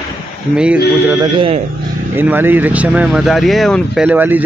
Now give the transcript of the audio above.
मैं ये पूछ रहा था कि इन वाली रिक्शा में मज़ा आ रही है या उन पहले वाली?